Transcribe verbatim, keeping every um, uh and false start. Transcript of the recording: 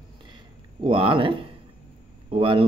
O A, né? O A.